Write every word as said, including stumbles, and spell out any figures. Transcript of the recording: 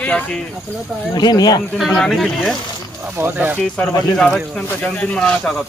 क्या कि बैठिए भैया। जन्मदिन मनाने के लिए, मतलब कि सर्वपल्ली राधाकृष्णन का जन्मदिन मनाना चाहता था।